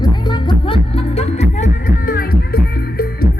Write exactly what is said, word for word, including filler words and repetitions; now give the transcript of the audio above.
มาขอคนต้องต้องกันเธอหน่อย.